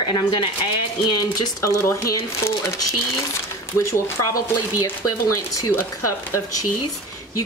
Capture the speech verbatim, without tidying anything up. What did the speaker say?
And I'm gonna add in just a little handful of cheese, which will probably be equivalent to a cup of cheese. You